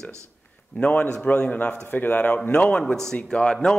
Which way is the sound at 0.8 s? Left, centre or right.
Left.